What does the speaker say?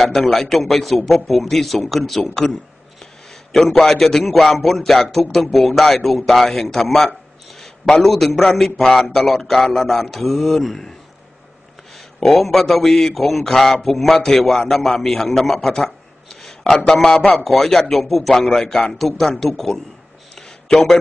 ณทั้งหลายจงไปสู่ภพภูมิที่สูงขึ้นสูงขึ้น จนกว่าจะถึงความพ้นจากทุกข์ทั้งปวงได้ดวงตาแห่งธรรมะ บรรลุถึงพระนิพพานตลอดกาลนานเทอญ โอมปฐวีคงคาภุมมเทวานามามิหังนมะพะทะ อาตมาภาพขอญาติโยมผู้ฟังรายการทุกท่านทุกคน จงเป็น